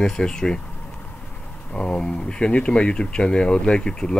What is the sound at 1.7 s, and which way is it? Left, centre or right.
Speech, centre.